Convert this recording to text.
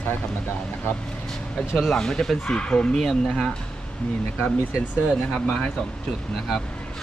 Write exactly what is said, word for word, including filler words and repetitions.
ท้ายธรรมดานะครับ กันชนหลังก็จะเป็นสีโครเมียมนะฮะนี่นะครับมีเซ็นเซอร์นะครับมาให้ สอง จุดนะครับ